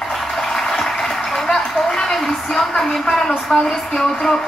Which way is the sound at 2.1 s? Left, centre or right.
Centre.